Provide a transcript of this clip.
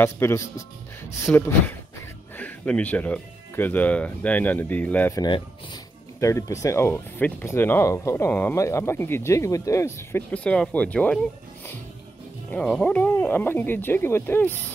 Hospital slipper. Let me shut up, because that ain't nothing to be laughing at. 30%, oh, 50% off. Hold on, I might can get jiggy with this. 50% off for a Jordan? Oh, hold on, I might can get jiggy with this.